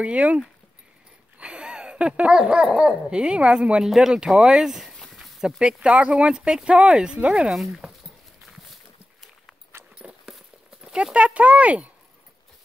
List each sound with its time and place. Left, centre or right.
0.0 s speech: right
1.4 s a sound: right
2.4 s speech: right
3.8 s speech: centre
5.6 s speech: right
6.3 s speech: centre
7.4 s speech: centre
9.9 s a sound: centre
10.8 s speech: right